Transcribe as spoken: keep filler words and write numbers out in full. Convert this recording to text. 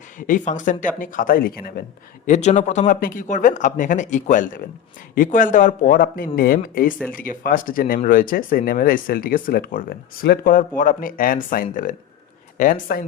এই ফাংশনটি আপনি খাতায় লিখে নেবেন। এর জন্য প্রথমে আপনি কি করবেন, আপনি এখানে ইকুয়াল দেবেন। ইকুয়াল দেওয়ার পর আপনি নেম এই সেলটিকে, ফার্স্ট যে নেম রয়েছে সেই নেমের এই সেলটিকে সিলেক্ট করবেন। সিলেক্ট করার পর আপনি অ্যান্ড সাইন দেবেন। And sign.